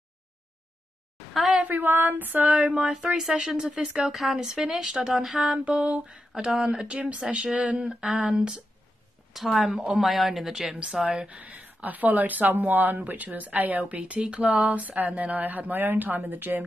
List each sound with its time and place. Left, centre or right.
1.7 s speech: right
2.4 s speech: centre
5.7 s speech: right
9.3 s speech: centre; by 16.6 s right